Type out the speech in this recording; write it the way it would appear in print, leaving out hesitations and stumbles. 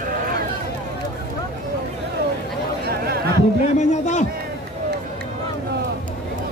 Ang problema niya to.